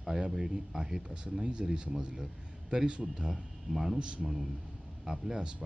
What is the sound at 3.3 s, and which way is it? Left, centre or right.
Speech, centre.